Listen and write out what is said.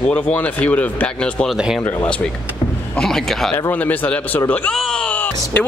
Would have won if he would have back nose blunted the handrail last week. Oh my God. Everyone that missed that episode would be like, oh! It